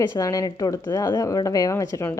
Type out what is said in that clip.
വെച്ചതാണ് ഞാൻ ഇട്ട് കൊടുത്തത്. അത് ഇവിടെ വേവാൻ വെച്ചിട്ടുണ്ട്.